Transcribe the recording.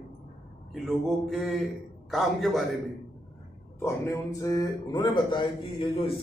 कि लोगों के काम के बारे में, तो हमने उनसे, उन्होंने बताया कि ये जो।